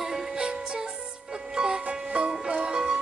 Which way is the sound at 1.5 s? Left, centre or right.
Centre.